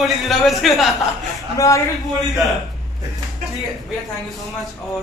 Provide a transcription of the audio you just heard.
बोल ही रहा वैसे, मैं आगे कुछ बोल ही नहीं रहा। ठीक है भैया, thank you so much. और।